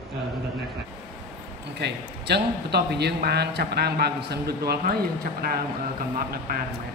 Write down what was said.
កម្រិតណាខ្លះ។ OK អញ្ចឹងបន្ទាប់ពីយើងបានចាប់ផ្ដើមបើកម៉ាស៊ីនរួចរាល់ហើយយើងចាប់ផ្ដើមកំណត់នៅប៉ារ៉ាម៉ែត្រ។